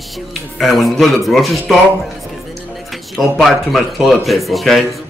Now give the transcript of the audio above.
And when you go to the grocery store, don't buy too much toilet paper, okay?